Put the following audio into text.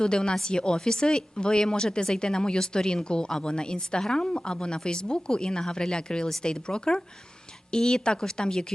У нас є офіси. Ви можете зайти на мою сторінку або на Інстаграм, або на Фейсбуку і на Гавриляк Real Estate Broker. І також там є.